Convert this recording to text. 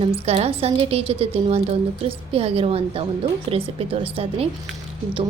ನಮಸ್ಕಾರ. ಸಂಜೆ ಟೀ ಜೊತೆ ತಿನ್ನುವಂಥ ಒಂದು ಕ್ರಿಸ್ಪಿ ಆಗಿರುವಂಥ ಒಂದು ರೆಸಿಪಿ ತೋರಿಸ್ತಾ ಇದ್ದೀನಿ.